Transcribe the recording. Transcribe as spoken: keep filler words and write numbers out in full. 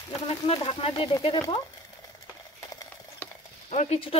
এখন এখন ঢাকনা দিয়ে ঢেকে দেবো। আবার কিছুটা।